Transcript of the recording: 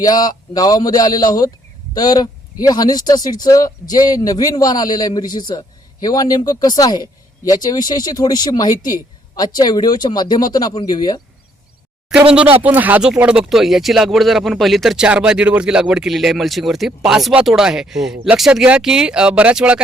या गावामध्ये आलेलो आहोत. तर हे हनिस्टा सीडचं जे नवीन वाण आलेलं आहे मिरचीचं, हे वाण नेमकं कसं आहे याच्याविषयीची थोडीशी माहिती आजच्या व्हिडिओच्या माध्यमातून आपण घेऊया. तर बंधूंनो, आपण हा जो प्लॉट बघतोय याची लागवड जर आपण पाहिली तर 4 बाय 1.5 वरती लागवड केलेली आहे मल्चिंगवरती. पाचवा तोडा आहे. हो. लक्षात घ्या की बऱ्याच वेळा.